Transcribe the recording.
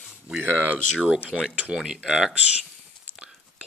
We have 0.20x.